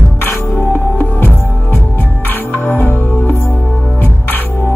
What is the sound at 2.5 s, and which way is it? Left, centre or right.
Music, left.